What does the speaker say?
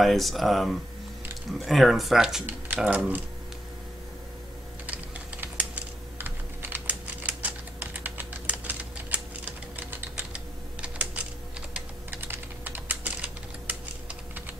Are in fact